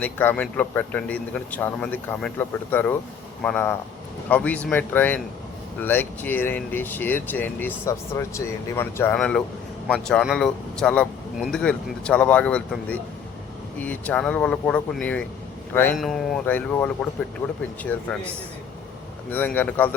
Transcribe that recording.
కామెంట్లో పెట్టండి. ఎందుకంటే చాలామంది కామెంట్లో పెడతారు. మన how is my train like చేయండి, షేర్ చేయండి, సబ్స్క్రైబ్ చేయండి. మన ఛానల్ చాలా ముందుకు వెళ్తుంది, చాలా బాగా వెళ్తుంది. ఈ ఛానల్ వల్ల కూడా కొన్ని ట్రైన్ రైల్వే వాళ్ళు కూడా పెట్టి కూడా పెంచారు ఫ్రెండ్స్. నిజంగా.